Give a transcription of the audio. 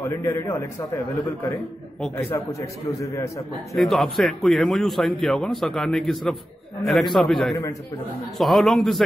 All India radio Alexa पे available करें। ऐसा कुछ एक्सक्लूसिव या ऐसा कुछ। नहीं तो आपसे कोई एमओयू साइन किया होगा ना सरकार ने कि सिर्फ एलेक्सा पे जाए। एग्रीमेंट, सब कुछ agreement. So how long this?